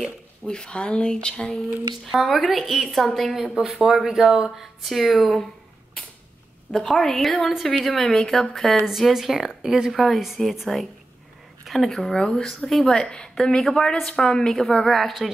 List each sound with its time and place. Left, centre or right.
0.5 s a woman's voice: centre
2.0 s a woman's voice: centre
3.6 s a woman's voice: centre
6.7 s a woman's voice: centre
8.8 s speech: centre
9.9 s a woman's voice: centre